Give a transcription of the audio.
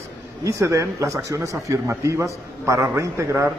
Y se den las acciones afirmativas para reintegrar.